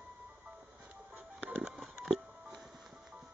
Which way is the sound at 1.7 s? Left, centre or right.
Centre.